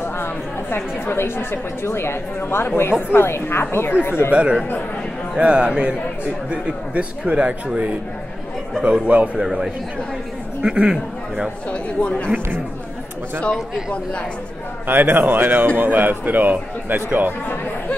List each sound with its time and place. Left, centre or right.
0.0 s a woman's voice: left
4.3 s a man's voice: right
11.7 s speech: left
14.9 s a man's voice: right